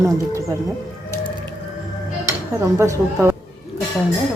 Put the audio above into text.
வந்துட்டு பாருங்கள், ரொம்ப சூப்பராக பாருங்கள்.